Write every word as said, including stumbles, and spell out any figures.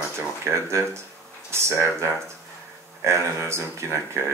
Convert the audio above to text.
A keddet, a szerdát, ellenőrzöm, kinek kell.